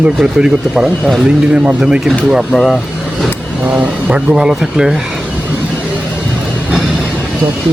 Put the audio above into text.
করে তৈরি করতে পারেন। তা লিঙ্কডইনের মাধ্যমে কিন্তু আপনারা ভাগ্য ভালো থাকলে জব।